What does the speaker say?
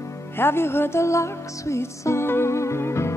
Have you heard the lark's sweet song?